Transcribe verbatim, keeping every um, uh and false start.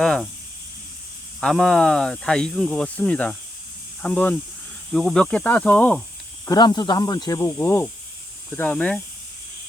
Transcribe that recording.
아마 다 익은 것 같습니다. 한번 요거 몇 개 따서 그람수도 한번 재보고 그 다음에.